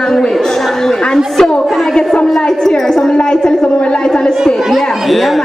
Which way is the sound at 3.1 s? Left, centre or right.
Left.